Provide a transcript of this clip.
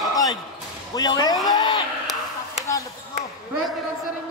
Patay! Kuya Wewe! Putang ina, lupit mo. Veterans na rin.